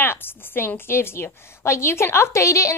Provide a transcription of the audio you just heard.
Apps this thing gives you. Like, you can update it and